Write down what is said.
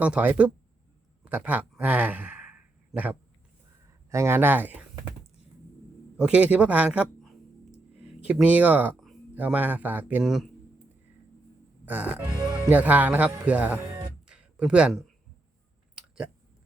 ต้องถอยปุ๊บ ตัดภาพ นะครับ ใช้งานได้ โอเค ถือว่าผ่านครับ คลิปนี้ก็เอามาฝากเป็น แนวทางนะครับเผื่อ เพื่อนๆ จะ